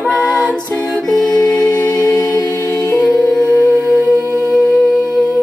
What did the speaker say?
Meant to be.